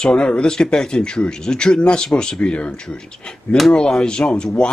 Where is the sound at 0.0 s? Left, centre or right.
Centre.